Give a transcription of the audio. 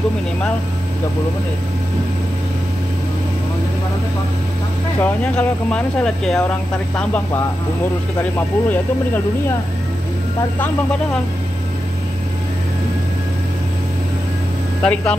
Minimal 30 menit. Soalnya kalau kemarin saya lihat kayak orang tarik tambang, Pak, umur sekitar 50 ya itu meninggal dunia. Tarik tambang padahal. Tarik tambang.